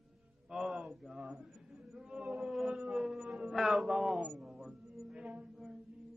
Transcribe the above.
Oh, God. How long, Lord?